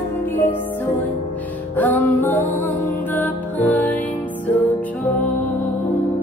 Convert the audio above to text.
Sandy soil among the pines so tall.